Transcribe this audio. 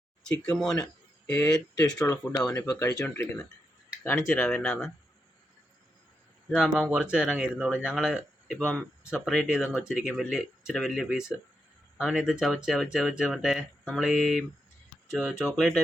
ചിക്കുമോന് ഏറ്റവും ഇഷ്ടമുള്ള ഫുഡാണ് അവനിപ്പോൾ കഴിച്ചുകൊണ്ടിരിക്കുന്നത്. കാണിച്ചു തരാം എന്നാന്ന്. ഇതാകുമ്പോൾ അവൻ കുറച്ച് നേരം അങ്ങ് ഇരുന്നോളും. ഞങ്ങൾ ഇപ്പം സെപ്പറേറ്റ് ചെയ്തങ്ങ് വെച്ചിരിക്കും. ഇച്ചിരി വലിയ പീസ്. അവനിത് ചവച്ച് ചവച്ച് ചവച്ച് മറ്റേ നമ്മളീ ചോക്ലേറ്റ്.